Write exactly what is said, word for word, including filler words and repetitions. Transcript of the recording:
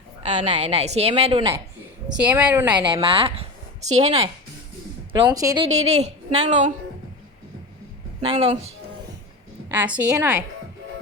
เออไหนไหนชี้ให้แม่ดูหน่อย ชี้ให้แม่ดูหน่อยไหนม้า ชี้ให้หน่อย ลงชี้ดีดีดินั่งลง นั่งลง อ่ะชี้ให้หน่อย